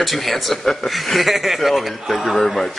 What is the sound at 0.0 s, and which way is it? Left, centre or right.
Speech, centre.